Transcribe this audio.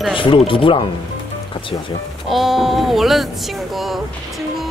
주로 누구랑 같이 가세요? 원래 친구.